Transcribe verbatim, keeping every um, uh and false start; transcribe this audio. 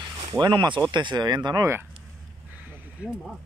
Bueno, mazote se avienta, ¿no? Oiga. Más.